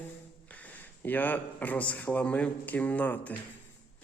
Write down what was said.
Я розхламив кімнати.